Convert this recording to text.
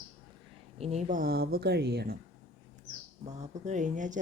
ഇനി വാവ് കഴിയണം. വാവ് കഴിഞ്ഞാൽ.